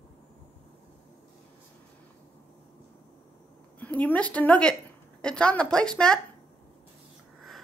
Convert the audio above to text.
You missed a nugget. It's on the placemat.